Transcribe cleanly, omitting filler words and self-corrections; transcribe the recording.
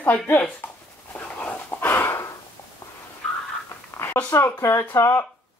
Like this. What's up, Carrot Top?